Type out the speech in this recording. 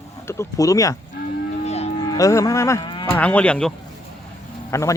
ตัวผู้ตัวเมีย เออ มามามา มาหางัวเลี้ยงอยู่ หันออกมา